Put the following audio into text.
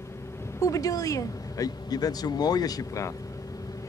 Hoe bedoel je? Hey, je bent zo mooi als je praat.